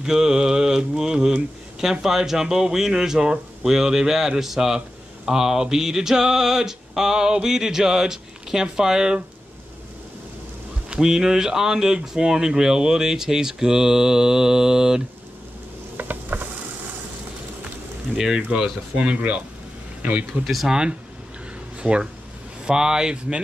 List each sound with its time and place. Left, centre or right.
0.0 s speech: centre
11.0 s speech: centre
16.0 s a sound: right
18.1 s speech: centre
18.5 s speech: right
20.6 s speech: centre